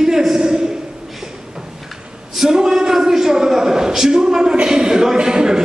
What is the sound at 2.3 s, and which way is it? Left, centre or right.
A man's voice, centre.